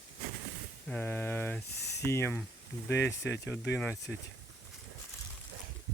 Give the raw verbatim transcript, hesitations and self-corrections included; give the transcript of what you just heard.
Е, сім, десять, одинадцять.